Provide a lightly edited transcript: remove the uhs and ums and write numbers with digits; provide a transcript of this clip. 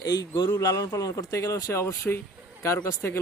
এই গরু লালন পালন করতে গেলেও সে অবশ্যই কারো কাছ থেকে।